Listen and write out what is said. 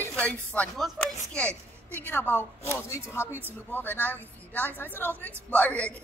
Very funny. He was very scared, thinking about what was going to happen to Lubov and I if he dies. I said I was going to marry again.